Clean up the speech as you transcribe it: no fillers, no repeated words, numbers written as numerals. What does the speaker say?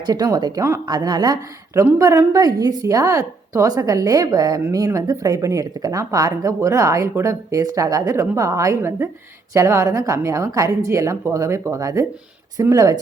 வச்சுட்டும் உதைக்கும். அதனால் ரொம்ப ரொம்ப ஈஸியாக தோசைக்கல்லே மீன் வந்து ஃப்ரை பண்ணி எடுத்துக்கலாம். பாருங்கள், ஒரு ஆயில் கூட வேஸ்ட் ஆகாது. ரொம்ப ஆயில் வந்து செலவாகிறதும் கம்மியாகும். கரிஞ்சி எல்லாம் போகவே போகாது. சிம்மில் வச்சு.